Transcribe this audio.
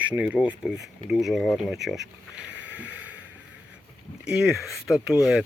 Ручний розпис, дуже гарна чашка. І статуетка.